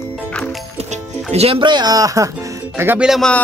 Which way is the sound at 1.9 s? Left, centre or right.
Right.